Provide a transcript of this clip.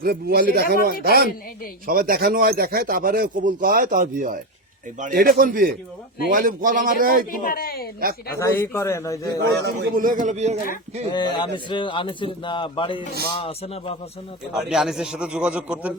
মোবাইলে দেখানো হয়, দাঁড়ান, সবাই দেখানো হয়, দেখায়, তারপরে কবুল করা হয়, তারপর বিয়ে হয়। এটা কোন বিয়ে? মোবাইলে কল আমার এই আচ্ছা, এই করেন ওই যে কবুল হয়ে গেল, বিয়ে হয়ে গেল। কি? আনিসের না বাড়ির মা আছে না বাপ আছে না? আপনি আনিসের সাথে যোগাযোগ করতেন।